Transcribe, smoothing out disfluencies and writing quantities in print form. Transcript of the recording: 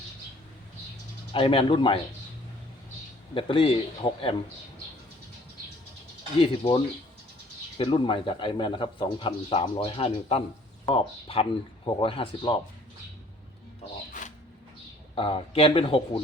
ไอแมนรุ่นใหม่ แบตเตอรี่ 6 แอมป์20 โวลต์ เป็นรุ่นใหม่จากไอแมนนะครับ 2,305 นิวตัน รอบ 1,650 รอบ แกนเป็น 6 หุ่น